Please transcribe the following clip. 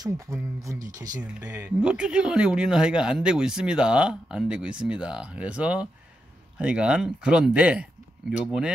본 분이 계시는데 어쨌든 간에 우리는 하여간 안 되고 있습니다. 안 되고 있습니다. 그래서 하여간 그런데 요번에.